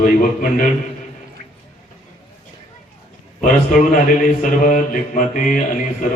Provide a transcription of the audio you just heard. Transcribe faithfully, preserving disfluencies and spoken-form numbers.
युवक मंडळ, परस्थळून आलेले सर्व लेखमाते आणि सर्व.